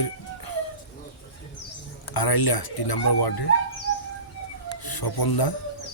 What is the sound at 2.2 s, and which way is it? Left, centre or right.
Speech, left.